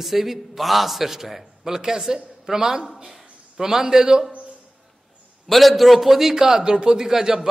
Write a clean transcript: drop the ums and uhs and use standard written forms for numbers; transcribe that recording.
से भी बड़ा श्रेष्ठ है। बोले कैसे? प्रमाण दे दो। बोले द्रौपदी का जब